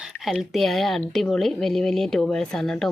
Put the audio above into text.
ഹെൽത്തിയായ അടിപൊളി വലിയ വലിയ ട്യൂബേഴ്സാണ് കേട്ടോ.